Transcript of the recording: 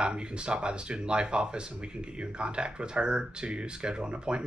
You can stop by the Student Life office and we can get you in contact with her to schedule an appointment.